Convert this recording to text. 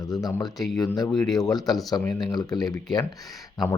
നമ്മൾ ചെയ്യുന്ന വീഡിയോകൾ തത്സമയം നിങ്ങൾക്ക് ലഭിക്കാൻ നമ്മുടെ